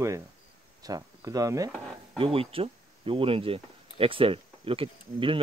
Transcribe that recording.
거예요. 자, 그 다음에 요거 있죠? 요거는 이제 엑셀 이렇게 밀면.